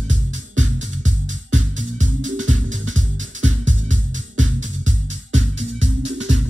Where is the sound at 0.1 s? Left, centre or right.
Right.